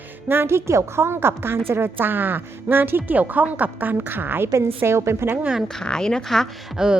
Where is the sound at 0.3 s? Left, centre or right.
Right.